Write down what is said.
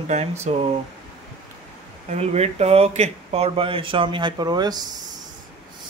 Time, so I will wait. Okay, powered by Xiaomi HyperOS.